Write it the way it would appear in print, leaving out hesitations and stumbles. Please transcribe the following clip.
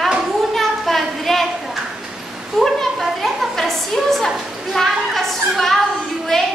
Una pedreta preciosa, blanca, suau, lluent.